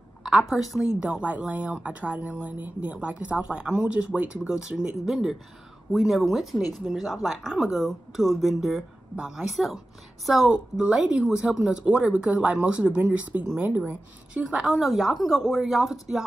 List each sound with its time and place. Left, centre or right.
0.2 s a woman's voice: centre
0.8 s speech: centre
10.5 s speech: centre
14.4 s speech: centre